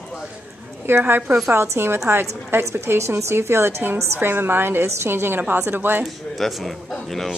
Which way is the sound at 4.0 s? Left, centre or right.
Right.